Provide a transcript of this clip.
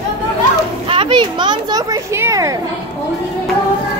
Abby, Mom's over here.